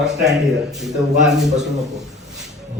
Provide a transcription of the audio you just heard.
Stand here. इथं उभा आणि बसू नको.